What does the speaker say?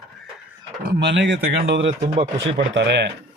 ಮನೆಗೆ ತಗೊಂಡೋದ್ರೆ ತುಂಬ ಖುಷಿ ಪಡ್ತಾರೆ.